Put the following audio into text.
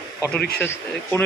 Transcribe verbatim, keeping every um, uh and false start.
Autorickshaw কোনো।